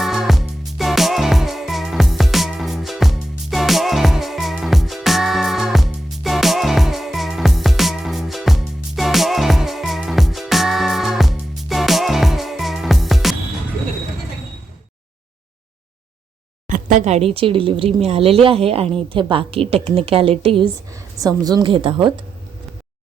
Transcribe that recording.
आत्ता गाडीची डिलिव्हरी मिळालेली आहे आणि इथे बाकी टेक्निकॅलिटीज समजून घेत आहोत.